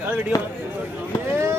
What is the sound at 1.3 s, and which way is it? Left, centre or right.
Vehicle, right.